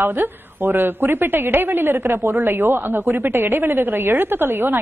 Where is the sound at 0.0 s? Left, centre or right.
Right.